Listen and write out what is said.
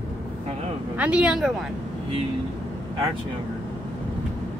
I know, but I'm the younger one. He acts younger.